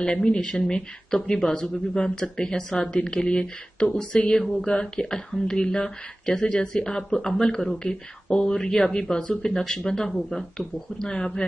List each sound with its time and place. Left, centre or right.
0.0 s speech: centre
11.1 s speech: left